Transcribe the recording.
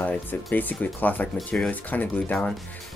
It's basically cloth-like material. It's kind of glued down.